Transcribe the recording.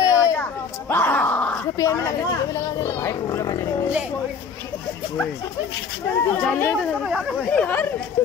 पैर में लग रही थी, लगा भाई पूरा मजा नहीं। यार।